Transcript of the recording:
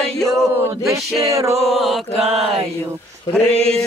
Да широкою.